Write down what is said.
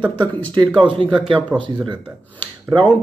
तब तक state counselling का क्या प्रोसीजर रहता है। राउंड।